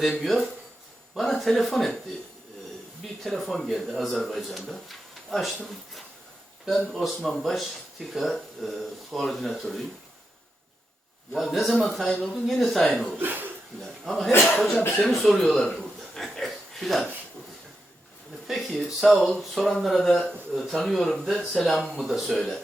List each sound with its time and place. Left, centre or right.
0.0 s speech: centre
3.2 s speech: centre
6.9 s speech: centre
11.3 s speech: centre
13.1 s a sound: right
14.0 s a man's voice: centre
15.4 s a sound: centre
18.4 s speech: centre
22.0 s speech: centre
22.3 s speech: centre